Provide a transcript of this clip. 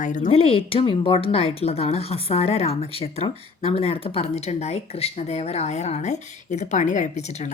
ഇതിൽ ഏറ്റവും ഇമ്പോർട്ടന്റ് ആയിട്ടുള്ളതാണ് ഹസാര രാമക്ഷേത്രം. നമ്മൾ നേരത്തെ പറഞ്ഞിട്ടുണ്ടായി, കൃഷ്ണദേവരായരാണ് ഇത് പണി കഴിപ്പിച്ചിട്ടുള്ളത്.